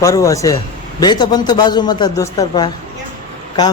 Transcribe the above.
પર્વ છે. બે તો પંતો બાજુમાં હતા દોસ્તાર પાસે.